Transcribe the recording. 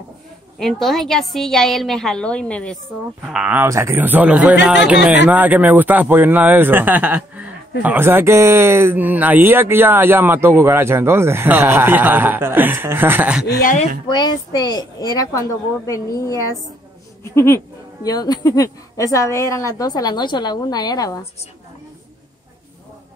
Entonces ya sí, ya él me jaló y me besó. Ah, o sea que yo solo fue nada que me gustaba, pollo, nada de eso. O sea que ahí ya mató cucaracha entonces. No, ya cucaracha. Y ya después era cuando vos venías. Yo, esa vez eran las 12 de la noche o la 1 era, va.